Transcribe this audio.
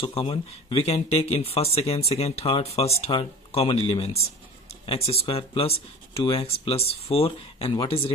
Common, we can take in first, second, second, third, first, third common elements. X square plus 2x plus 4, and what is